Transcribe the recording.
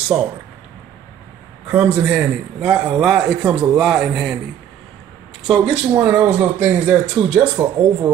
Salter. Comes in handy. Not a lot, it comes a lot in handy. So get you one of those little things there too, just for overall.